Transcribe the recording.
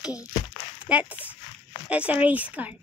Okay, that's a race car.